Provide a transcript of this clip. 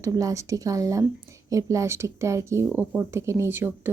একটা প্লাস্টিক আনলাম। এই প্লাস্টিকটা আর কি ওপর থেকে নিচ অব্দি।